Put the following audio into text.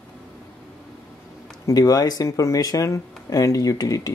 Device information and utility.